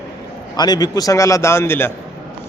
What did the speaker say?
आणि भिक्खू संघाला दान दिल्या.